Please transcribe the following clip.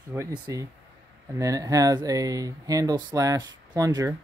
Is what you see. And then it has a handle slash plunger.